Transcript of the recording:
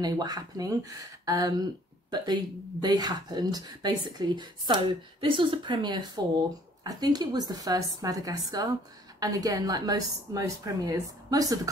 Were happening, but they happened basically. So this was the premiere for, I think it was the first Madagascar, and again, like most premieres, most of the